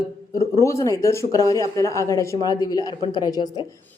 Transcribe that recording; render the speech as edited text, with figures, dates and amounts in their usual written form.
रोज नाही, दर शुक्रवारी आपल्याला आघाड्याची माळ देवीला अर्पण करायची असते.